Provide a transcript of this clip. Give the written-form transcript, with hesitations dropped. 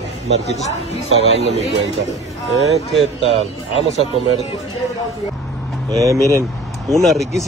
Marquitos pagando mi cuenta. ¿Qué tal? Vamos a comer. Miren, una riquísima.